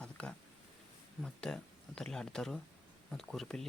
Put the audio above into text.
ಅದಕ್ಕೆ ಮತ್ತು ಅದ್ರಲ್ಲಿ ಆಡ್ತಾರೆ. ಮತ್ತು ಕುರ್ಪಿಲಿ.